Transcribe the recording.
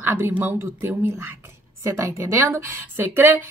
Abrir mão do teu milagre. Você tá entendendo? Você crê?